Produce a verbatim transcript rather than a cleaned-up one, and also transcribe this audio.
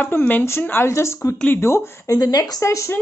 Have to mention, I'll just quickly do. In the next session.